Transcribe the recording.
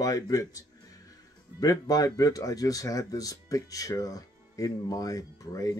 By bit, bit by bit, I just had this picture in my brain.